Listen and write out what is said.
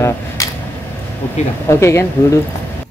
Okay dah. Okay, can, will do.